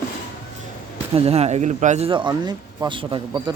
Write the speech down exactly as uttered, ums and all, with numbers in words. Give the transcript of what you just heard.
হ্যাঁ হ্যাঁ এগুলি প্রাইস হচ্ছে অনলি পাঁচশো টাকা। প্রত্যেক।